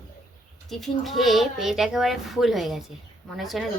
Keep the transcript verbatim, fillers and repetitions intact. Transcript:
Tiffin খেয়ে পেট একেবারে ফুল হয়ে গেছে, মনে হচ্ছে না।